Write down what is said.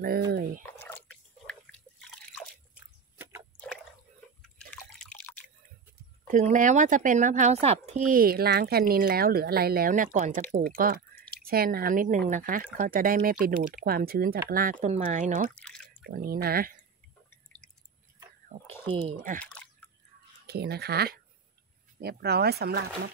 เลย ถึงแม้ว่าจะเป็นมะพร้าวสับที่ล้างแทนนินแล้วหรืออะไรแล้วเนี่ยก่อนจะปลูกก็แช่น้ำนิดนึงนะคะเขาจะได้ไม่ไปดูดความชื้นจากรากต้นไม้เนาะ ตัวนี้นะ โอเคอ่ะ โอเคนะคะ เรียบร้อยสำหรับมะ